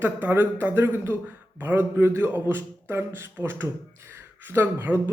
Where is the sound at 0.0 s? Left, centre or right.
Right.